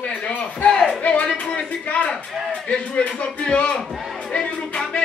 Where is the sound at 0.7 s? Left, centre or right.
Centre.